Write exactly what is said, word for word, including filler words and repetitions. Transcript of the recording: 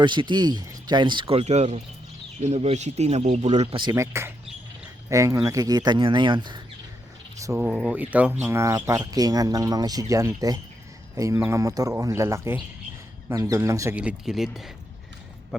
University, Chinese Culture University, nabubulol pa si Mek. Ayan, kung nakikita nyo na yon. So, ito, mga parkingan ng mga estudyante. Ay, mga motor on lalaki. Nandun lang sa gilid-gilid.